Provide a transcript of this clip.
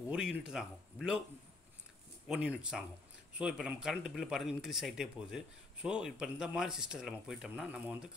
ஒரு யூனிட் தான் ஆகும், பிலோ 1 யூனிட்ஸ் ஆகும். ஸோ இப்போ நம்ம கரண்ட் பில்லு பாருங்கள், இன்க்ரீஸ் ஆகிட்டே போகுது. ஸோ இப்போ இந்த மாதிரி சிஸ்டத்தில் நம்ம போயிட்டோம்னா நம்ம வந்து